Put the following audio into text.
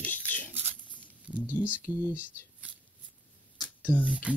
Есть. Диск есть. Так,